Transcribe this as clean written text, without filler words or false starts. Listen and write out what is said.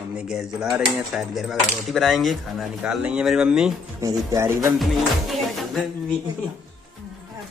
Mummy gas जला रही है, शायद गर्मा गर्म रोटी बनाएंगे। खाना निकाल रही है मेरी मम्मी, मेरी प्यारी मम्मी, मम्मी।